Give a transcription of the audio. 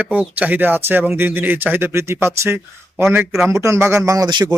ব্যাপক চাহিদা আছে এবং দিন দিন এই চাহিদা বৃদ্ধি পাচ্ছে। অনেক রামবুটান বাগান বাংলাদেশে।